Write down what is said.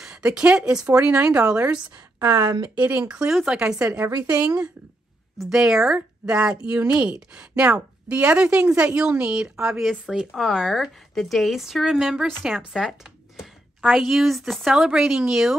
The kit is $49. It includes, like I said, everything there that you need. Now, the other things that you'll need, obviously, are the Days to Remember stamp set. I use the Celebrating You.